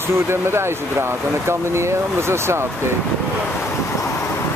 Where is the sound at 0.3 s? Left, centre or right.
Right.